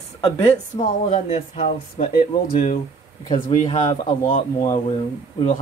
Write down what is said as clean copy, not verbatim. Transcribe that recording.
A bit smaller than this house, but it will do because we have a lot more room. We will